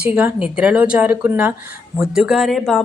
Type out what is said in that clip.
మంచిగా నిద్రలో జారుకున్న ముద్దుగారే బాబు.